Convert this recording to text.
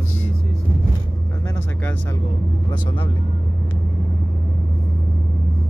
Sí. Al menos acá es algo razonable.